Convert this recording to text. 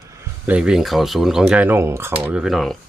เลขวิ่งเข่าศูนย์ของยายน่งเข่าอยู่พี่น้อง